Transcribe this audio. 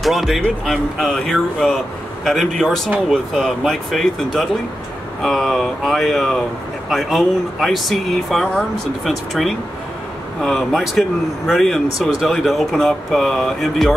Ron David. I'm here at MDArsenal with Mike Faith and Dudley. I own ICE Firearms and Defensive Training. Mike's getting ready, and so is Dudley, to open up MD.